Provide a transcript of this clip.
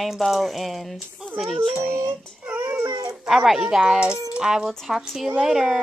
Rainbow and Cititrend. All right, you guys, I will talk to you later.